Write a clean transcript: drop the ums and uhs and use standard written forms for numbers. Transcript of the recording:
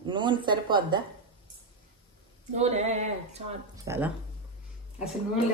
నూనె సరిపోద్దా? నూనె చాలు. చాలా. అసలు నూనె.